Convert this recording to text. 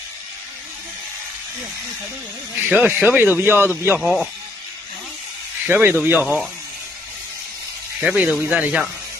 设备都比较好，设备都比较好，设备都比咱的强。